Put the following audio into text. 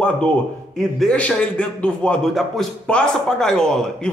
Voador e deixa ele dentro do voador e depois passa para a gaiola e